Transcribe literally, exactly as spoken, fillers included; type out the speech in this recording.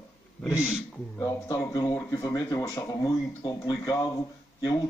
E optaram pelo arquivamento. Eu achava muito complicado que a